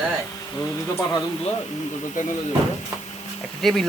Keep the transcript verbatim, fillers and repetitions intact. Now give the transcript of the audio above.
তো পাঠা দিম তো চ্যানেলে যাবো। একটা টেবিল।